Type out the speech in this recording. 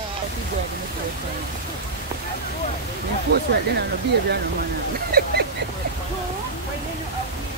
Force right then, no baby and no man.